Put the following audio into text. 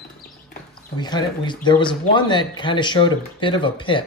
There was one that kind of showed a bit of a pit.